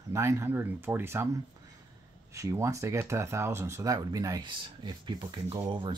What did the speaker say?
940 something. She wants to get to 1,000, so that would be nice if people can go over and